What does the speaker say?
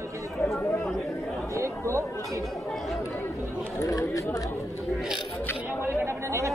1 2 3।